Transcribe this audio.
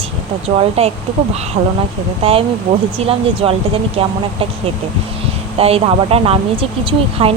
তা জলটা একটুকু ভালো না খেতে, তাই আমি বলছিলাম যে জলটা জানি কেমন একটা খেতে। তাই ধাবাটা নামিয়েছে, কিছুই খাইনি।